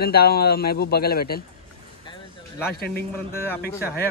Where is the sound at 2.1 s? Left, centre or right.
Centre.